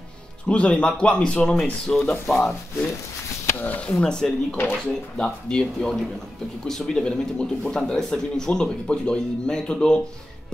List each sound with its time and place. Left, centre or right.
0.5 s speech: centre
3.5 s speech: left
4.0 s speech: centre